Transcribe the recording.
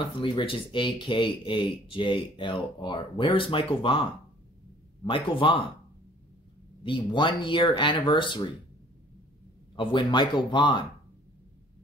Lee Riches, aka JLR. Where is Michael Vaughn? Michael Vaughn. The 1 year anniversary of when Michael Vaughn